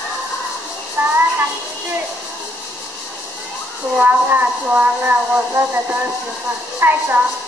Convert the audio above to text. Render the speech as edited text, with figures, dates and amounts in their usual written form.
把赶出去。主王啊，主王啊，我说的都是实话。带走。